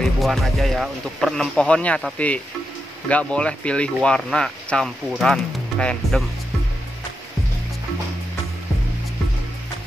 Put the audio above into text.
Ribuan aja ya untuk per 6 pohonnya, tapi nggak boleh pilih warna, campuran random.